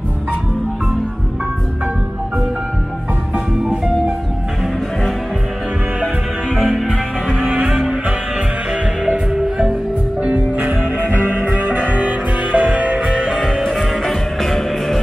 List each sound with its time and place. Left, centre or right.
6.5 s music: centre
9.0 s music: centre
10.2 s music: right
13.0 s music: centre
13.7 s music: centre